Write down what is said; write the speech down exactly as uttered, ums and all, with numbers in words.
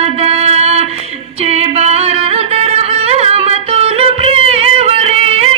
ده چې باران د رحمتونو پرې.